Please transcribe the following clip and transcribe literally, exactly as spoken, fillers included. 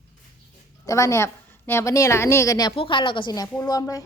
แต่ว่าแหนบแหนบอันนี้ล่ะอันนี้ก็แหนบผู้คัดแล้วก็สิแหนบผู้ร่วมเลย